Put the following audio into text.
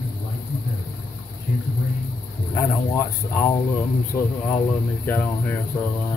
I don't watch all of them, so all of them he's got on here. So.